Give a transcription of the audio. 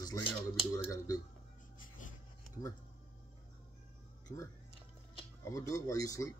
Just lay down. Let me do what I got to do. Come here. Come here. I'm going to do it while you sleep.